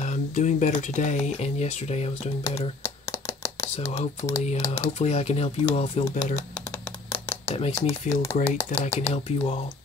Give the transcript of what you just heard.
I'm doing better today, and yesterday I was doing better. So hopefully I can help you all feel better. That makes me feel great that I can help you all.